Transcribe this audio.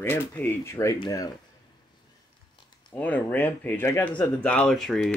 Rampage right now. On a rampage. I got this at the Dollar Tree.